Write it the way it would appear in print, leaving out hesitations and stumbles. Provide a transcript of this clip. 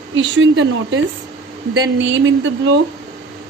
Issuing the notice, then name in the below.